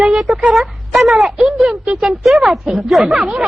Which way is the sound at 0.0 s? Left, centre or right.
Centre.